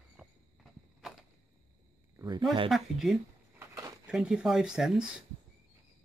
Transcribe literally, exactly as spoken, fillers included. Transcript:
Nice Red head. Packaging. twenty-five cents.